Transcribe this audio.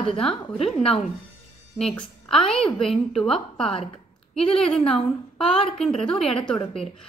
அதுதான் ஒரு noun. Next, I went to a park. இதில் எது நவுன்? பார்க்குன்றது ஒரு இடத்தோட பேர்.